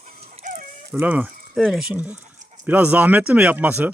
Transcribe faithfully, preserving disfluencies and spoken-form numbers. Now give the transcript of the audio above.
Öyle mi? Öyle şimdi. Biraz zahmetli mi yapması?